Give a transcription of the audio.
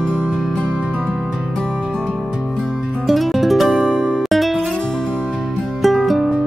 (no speech)